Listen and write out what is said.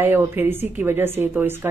और फिर इसी की वजह से तो इसका।